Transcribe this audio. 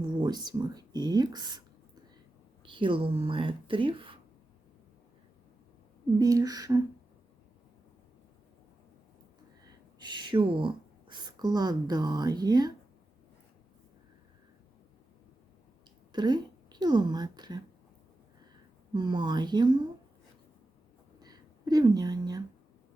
Восьмих х кілометрів більше, що складає 3 кілометри. Маємо рівняння.